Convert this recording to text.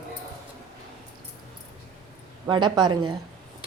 வடை பாருங்கள்.